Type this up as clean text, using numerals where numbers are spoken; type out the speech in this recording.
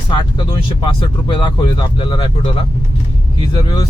60 का 265 रुपये दाखवलेत आपल्याला रॅपिडोला. ही जर व्यवस्थित.